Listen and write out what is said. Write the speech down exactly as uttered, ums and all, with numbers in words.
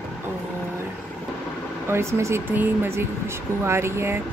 और और इसमें से इतनी मज़े की खुशबू आ रही है।